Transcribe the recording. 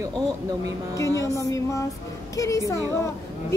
を飲みます。牛乳を飲みます。ケリーさんは。